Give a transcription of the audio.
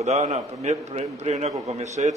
Dana, prije nekoliko mjeseci.